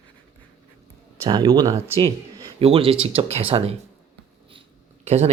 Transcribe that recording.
자, 요거 나왔지? 요걸 이제 직접 계산해. 계산해.